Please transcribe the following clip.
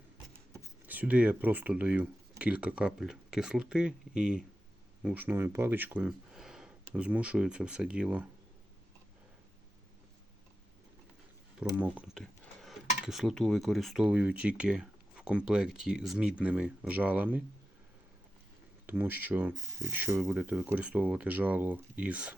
Сюди я просто даю кілька капель кислоти і вушною паличкою змушую це все діло промокнути. Кислоту використовую тільки в комплекті з мідними жалами, тому що якщо ви будете використовувати жало із